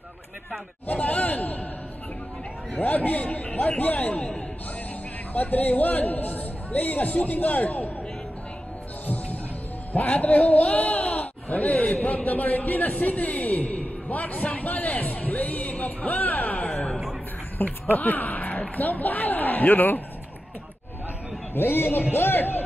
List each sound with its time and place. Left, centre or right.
0.8 s sigh: left
2.8 s a man's voice: left
5.3 s a man's voice: left
9.0 s music: left
9.9 s a man's voice: left
17.6 s a sound: left
18.8 s a man's voice: left
21.5 s a man's voice: left